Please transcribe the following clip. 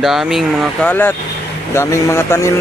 Daming mga kalat, daming mga tanim.